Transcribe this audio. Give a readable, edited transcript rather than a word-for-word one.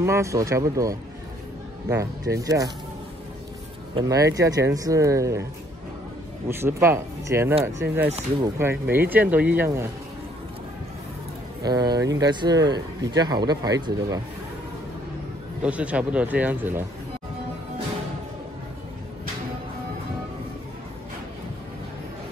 马索差不多，那减价，本来价钱是58，减了，现在15块，每一件都一样啊。应该是比较好的牌子的吧，都是差不多这样子了。